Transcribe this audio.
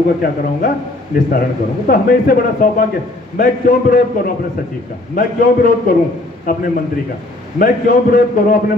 का क्या कराऊंगा, निस्तारण करूंगा। तो हमें इससे बड़ा सौभाग्य, मैं क्यों विरोध करूं अपने सचिव का, मैं क्यों विरोध करूं अपने मंत्री का, मैं क्यों विरोध करूं अपने।